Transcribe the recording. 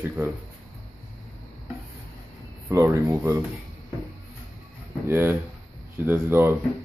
Electrical, floor removal. Yeah, she does it all.